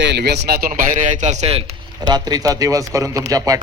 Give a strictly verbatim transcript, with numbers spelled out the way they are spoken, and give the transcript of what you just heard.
व्यसनातून बाहेर यायचं असेल, रात्रीचा दिवस करून तुमच्या पाठ.